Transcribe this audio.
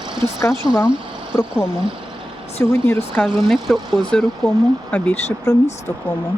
Розкажу вам про Кому. Сьогодні розкажу не про озеро Комо, а більше про місто Комо.